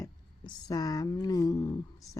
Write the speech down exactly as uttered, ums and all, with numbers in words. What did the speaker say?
สามหนึ่ง